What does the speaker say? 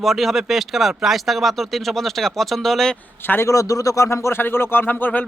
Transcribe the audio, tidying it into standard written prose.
Body হবে paste colour, price থাকবে মাত্র 350 টাকা। পছন্দ হলে শাড়িগুলো দ্রুত কনফার্ম করে শাড়িগুলো কনফার্ম করে ফেলবেন।